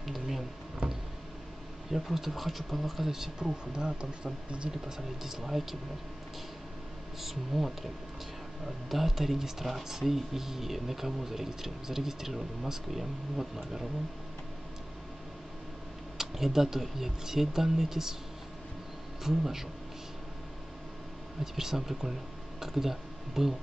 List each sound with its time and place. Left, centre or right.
0.0 s a sound: centre
1.9 s speech: centre
3.1 s speech: centre
3.7 s speech: right
4.8 s speech: centre
7.2 s speech: centre
16.2 s speech: centre
19.2 s speech: centre
21.5 s speech: centre